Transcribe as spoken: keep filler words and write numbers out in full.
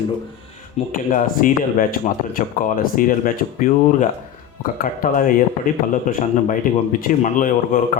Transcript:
ముఖ్యంగా serial batch మాత్రం చెప్పుకోవాలి. సీరియల్ బ్యాచ్ ప్యూర్గా ఒక కట్టలాగా ఏర్పడి పల్లవి ప్రశాంత్ని బయటికి పంపించి మనలో ఎవరికొకరు.